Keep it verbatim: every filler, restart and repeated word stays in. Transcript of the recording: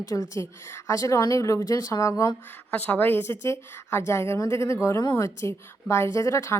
চলছে। আসলে অনেক লোকজন সমাগম আর সবাই এসেছে, আর জায়গার মধ্যে কিন্তু গরমও হচ্ছে, বাইরে যতটা ঠান্ডা।